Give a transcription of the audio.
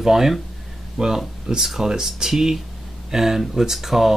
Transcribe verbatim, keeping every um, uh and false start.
Volume? Well, let's call this T, and let's call